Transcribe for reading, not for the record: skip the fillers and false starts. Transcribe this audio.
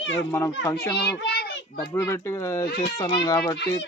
మనం ఫంక్షన్ డబ్బులు పెట్టి చేస్తున్నాం కాబట్టి.